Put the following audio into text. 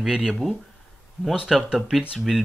Variable, most of the bits will